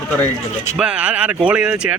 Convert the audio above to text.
ഇപ്പൊ ആരെ കോൾ ചെയ്തത്?